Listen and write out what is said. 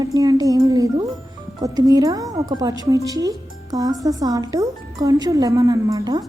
చట్నీ అంటే ఏమీ లేదు, కొత్తిమీర, ఒక పచ్చిమిర్చి, కాస్త సాల్ట్, కొంచెం లెమన్ అనమాట.